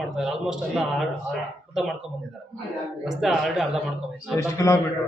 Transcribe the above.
ಮಾಡ್ತಾರೆ. ಆಲ್ಮೋಸ್ಟ್ ಎಲ್ಲ ಅರ್ಧ ಮಾಡ್ಕೊಂಡ್ ಬಂದಿದ್ದಾರೆ. ರಸ್ತೆ ಆಲ್ರೆಡಿ ಅರ್ಧ ಮಾಡ್ಕೊಂಡ್ ಬಂದಿದ್ದಾರೆ. ಎಷ್ಟು ಕಿಲೋಮೀಟರ್?